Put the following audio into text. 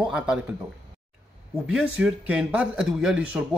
عن طريق البول. و bien sûr كاين بعض الأدوية اللي يشربوها.